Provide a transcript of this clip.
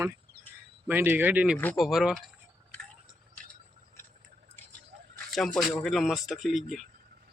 માંડી ગાડીની ભૂકો ભરવા. ચંપો જો કેટલો મસ્ત ખીલી ગયો.